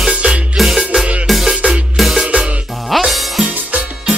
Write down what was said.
Ajá.